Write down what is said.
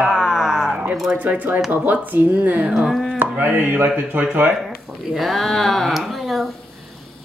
你個菜菜婆婆剪啊，哦。 Raya, you like the choi choi? Yeah。 No.